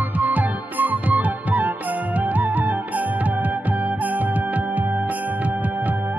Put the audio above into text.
(no speech)